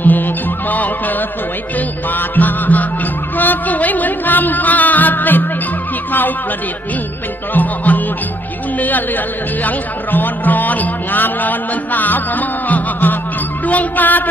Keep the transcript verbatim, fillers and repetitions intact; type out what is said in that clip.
มองเธอสวยจึงบาดตา เธอสวยเหมือนคำภาษิตที่เขาประดิษฐ์เป็นกลอนผิวเนื้อเหลือเหลืองร้อนร้อนงามงอนเหมือนสาวพม่า ดวงตา